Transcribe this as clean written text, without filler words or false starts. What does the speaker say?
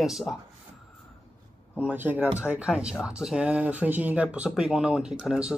电视啊。我们先给它拆看一下啊，之前分析应该不是背光的问题，可能是。